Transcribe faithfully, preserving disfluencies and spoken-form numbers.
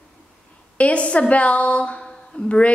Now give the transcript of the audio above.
Isabel Briggs.